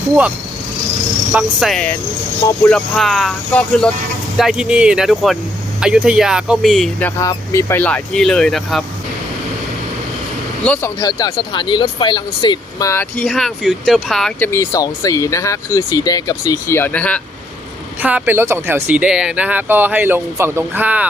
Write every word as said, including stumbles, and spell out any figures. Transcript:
พวก บางแสนมบุรพาก็ขึ้นรถได้ที่นี่นะทุกคนอยุธยาก็มีนะครับ มีไปหลายที่เลยนะครับ รถสองแถวจากสถานีรถไฟรังสิตมาที่ห้างฟิวเจอร์พาร์คจะมี สอง สีนะฮะ คือสีแดงกับสีเขียวนะฮะ ถ้าเป็นรถสองแถวสีแดงนะฮะ ก็ให้ลงฝั่งตรงข้าม